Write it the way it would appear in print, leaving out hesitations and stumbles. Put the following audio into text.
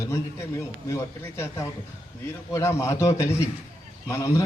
Government అంటే మేము ఒక్కరే చేస్తా ఉంటాం. మీరు కూడా మాతో కలిసి మనందరం.